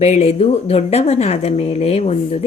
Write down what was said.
ಬೆಳೆದು ದೊಡ್ಡವನಾದ ಮೇಲೆ ಒಂದು.